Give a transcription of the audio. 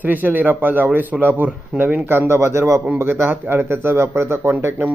श्रीशैल इराप्पा जावळे, सोलापूर. नवीन कांदा बाजारभाव आपण बघत आहात आणि त्याचा व्यापाऱ्याचा कॉन्टॅक्ट नंबर.